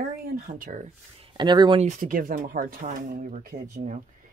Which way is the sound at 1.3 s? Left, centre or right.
Centre.